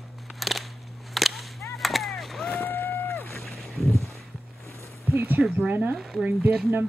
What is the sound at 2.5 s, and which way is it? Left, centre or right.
Boat, left.